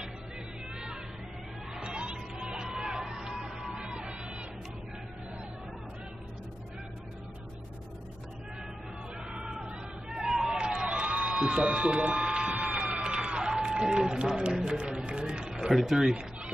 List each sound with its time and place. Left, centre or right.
1.7 s music: centre
9.3 s hubbub: centre
10.6 s a sound: right
13.9 s a man's voice: right
15.7 s speech: centre